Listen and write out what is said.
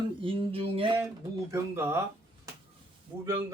인중의 무병가.